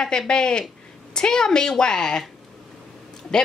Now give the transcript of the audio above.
That bag. Tell me why that